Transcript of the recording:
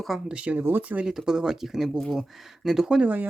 Дощів не було ціле літо, поливати їх не було, не доходила я.